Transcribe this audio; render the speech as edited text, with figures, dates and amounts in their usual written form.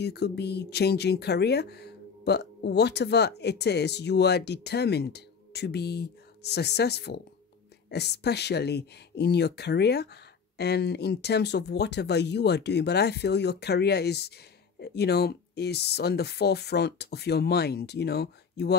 You could be changing career, but whatever it is, you are determined to be successful, especially in your career and in terms of whatever you are doing. But I feel your career is on the forefront of your mind. You